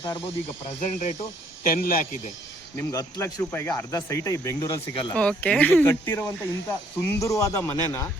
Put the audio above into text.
ಇರ್ಬೋದು, ಈಗ present rate 10 lac ಇದೆ. ನಿಮ್ಗೆ 10 ಲಕ್ಷ ರೂಪಾಯಿಗೆ ಅರ್ಧ ಸೈಟ್ ಈ ಬೆಂಗಳೂರಲ್ಲಿ ಸಿಗಲ್ಲ. ನಿಮ್ಗೆ ಕಟ್ಟಿರುವಂತ ಇಂಥ ಸುಂದರವಾದ ಮನೆನ.